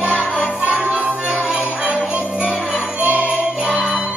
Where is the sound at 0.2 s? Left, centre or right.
Right.